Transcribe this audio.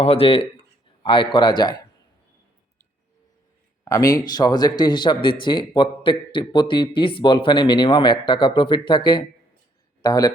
সহজে আয় করা যায়। আমি সহজ একটি হিসাব দিচ্ছি, প্রতি পিস বলপেনে মিনিমাম 1 টাকা প্রফিট থাকে, তাহলে।